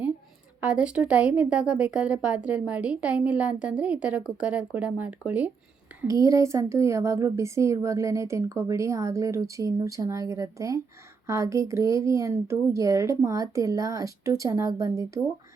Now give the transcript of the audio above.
ಆದಷ್ಟು ಟೈಮ್ ಇದ್ದಾಗ ಬೇಕಾದರೆ ಪಾತ್ರೆಯಲ್ಲಿ ಮಾಡಿ, ಟೈಮ್ ಇಲ್ಲ ಅಂತಂದರೆ ಈ ಥರ ಕುಕ್ಕರಲ್ಲಿ ಕೂಡ ಮಾಡ್ಕೊಳ್ಳಿ. ಗೀ ರೈಸ್ ಅಂತೂ ಯಾವಾಗಲೂ ಬಿಸಿ ಇರುವಾಗಲೇ ತಿನ್ಕೊಬಿಡಿ, ಆಗಲೇ ರುಚಿ ಇನ್ನೂ ಚೆನ್ನಾಗಿರುತ್ತೆ. ಹಾಗೆ ಗ್ರೇವಿ ಅಂತೂ ಎರಡು ಮಾತಿಲ್ಲ, ಅಷ್ಟು ಚೆನ್ನಾಗಿ ಬಂದಿತ್ತು.